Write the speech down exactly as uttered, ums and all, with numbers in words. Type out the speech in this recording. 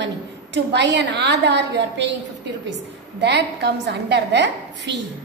Money. To buy an Aadhaar, you are paying fifty rupees. That comes under the fee.